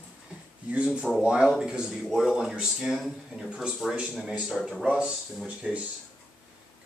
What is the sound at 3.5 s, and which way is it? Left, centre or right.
Speech, centre.